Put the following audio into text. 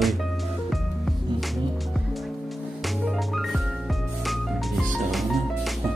Где сауна?